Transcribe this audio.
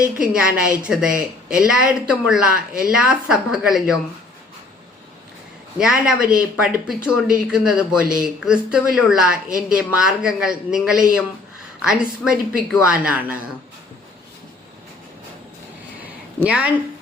ഞാൻ അയച്ചത് എല്ലായിടത്തുമുള്ള എല്ലാ സഭകളിലും ഞാൻ അവരെ പഠിപ്പിച്ചുകൊണ്ടിരിക്കുന്നത് പോലെ ക്രിസ്തുവിലുള്ള എന്റെ മാർഗങ്ങൾ നിങ്ങളെയും അനുസ്മരിപ്പിക്കുവാനാണ്. ഞാൻ